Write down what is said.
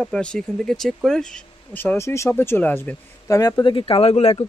আপনারা সেখান থেকে চেক করে সরাসরি শপে চলে আসবেন। তো আমি আপনাদেরকে কালারগুলো এক